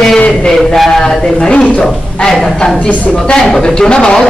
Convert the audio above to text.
Del marito, da tantissimo tempo, perché una volta